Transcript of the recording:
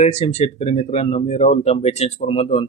रेशीम शेतकरी मित्रांनो, मी राहुल तांबे चिंचपूरमधून.